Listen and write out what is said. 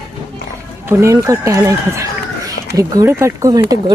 ఇప్పుడు నేను కూడా ట్యాన్ అయిపోతాను. ఇది గొడుగు పట్టుకోమంటే.